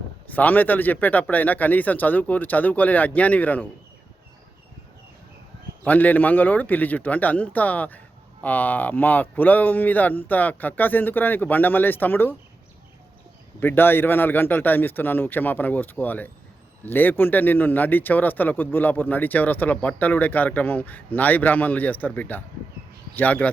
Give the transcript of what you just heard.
సామెతలు చెప్పేటప్పుడైనా కనీసం చదువుకోలేని అజ్ఞానివిరా నువ్వు. పని లేని మంగళోడు పిల్లి జుట్టు అంటే అంత మా కులం మీద అంత కక్కాసి ఎందుకురా నీకు బండమల్లేష్ తమ్ముడు? బిడ్డ 24 గంటలు టైం ఇస్తున్నా, నువ్వు క్షమాపణ కోర్చుకోవాలి. లేకుంటే నిన్ను నడి చౌరస్తలో, కుత్బుల్లాపూర్ నడి చౌరస్తలో బట్టలు ఉడే కార్యక్రమం నాయి బ్రాహ్మణులు చేస్తారు బిడ్డ, జాగ్రత్త.